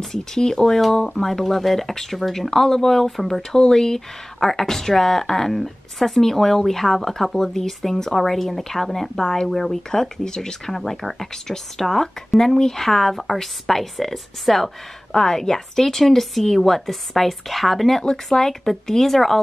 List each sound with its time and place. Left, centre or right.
0.0 s speech: centre
2.5 s speech: centre
3.5 s speech: left
4.4 s speech: centre
10.7 s speech: centre
15.1 s speech: centre
18.0 s speech: centre